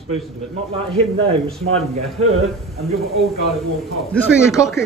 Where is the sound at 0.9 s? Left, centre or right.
Right.